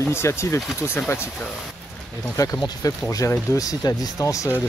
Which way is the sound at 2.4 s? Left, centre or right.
Left.